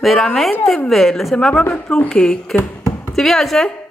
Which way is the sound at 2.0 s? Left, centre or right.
Centre.